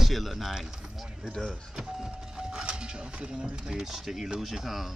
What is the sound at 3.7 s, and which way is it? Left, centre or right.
Speech, centre.